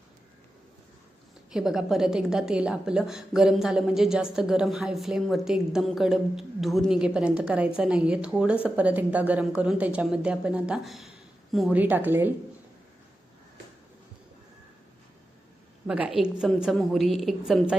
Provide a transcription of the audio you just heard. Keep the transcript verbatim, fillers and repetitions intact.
हे बघा, परत एकदा तेल आपलं गरम झालं, म्हणजे जास्त गरम हाय फ्लेमवरती एकदम कडक धूर निघेपर्यंत करायचं नाही आहे. थोडंसं परत एकदा गरम करून त्याच्यामध्ये आपण आता मोहरी टाकलेल. बघा, एक चमचा मोहरी, एक चमचा.